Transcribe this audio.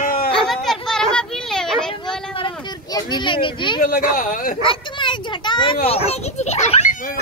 अब तेरे पर बीन लेवे रे बोला चुरकिया बीन लेंगे जी। वीडियो लगा। तुम्हारे झटा बीन लेंगे जी।